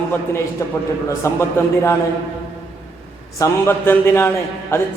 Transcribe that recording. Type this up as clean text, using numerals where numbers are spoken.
സമ്പത്തിനെ ഇഷ്ടപ്പെട്ടിട്ടുള്ളത്. സമ്പത്ത് എന്തിനാണ്? സമ്പത്ത് എന്തിനാണ്? അത്.